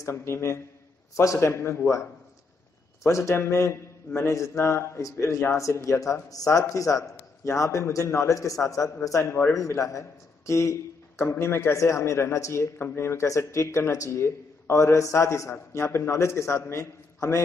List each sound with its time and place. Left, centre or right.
0.0 s a man's voice: left